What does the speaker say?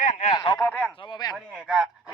ง สภ.แพง สภ.แพง มื้อนี้ก็